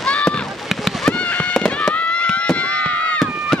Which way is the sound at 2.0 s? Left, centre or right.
Left.